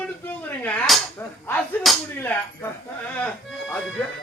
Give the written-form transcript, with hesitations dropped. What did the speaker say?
தூங்குறீங்க, அசுக்க முடியல. அதுக்கு.